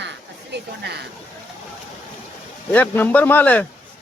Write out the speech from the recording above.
અસલી સોના. એક નંબર માલ હે.